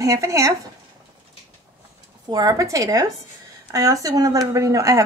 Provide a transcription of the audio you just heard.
Half and half for our potatoes. I also want to let everybody know I have